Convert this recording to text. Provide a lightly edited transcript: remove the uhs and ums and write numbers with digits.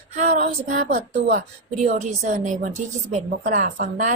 565 เปิดตัววิดีโอทีเซอร์ในวันที่ 21 มกราคมฟังได้